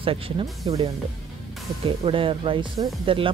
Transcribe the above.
സെക്ഷനും ഇവിടെയുണ്ട്. ഓക്കെ, ഇവിടെ റൈസ് ഇതെല്ലാം.